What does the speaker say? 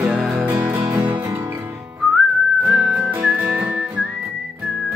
(no speech)